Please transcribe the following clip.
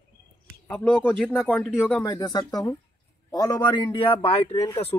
आप लोगों को जितना क्वांटिटी होगा मैं दे सकता हूँ। All over India by train का।